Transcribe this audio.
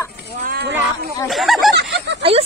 Wala akong Ayos.